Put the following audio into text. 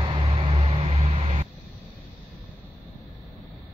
(no speech)